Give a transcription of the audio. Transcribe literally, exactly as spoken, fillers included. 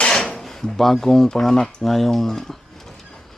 Bagong panganak ngayong.